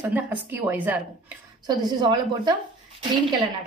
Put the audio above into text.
வந்து ஹஸ்கி வாய்ஸாக இருக்கும். So this is all about the clinical.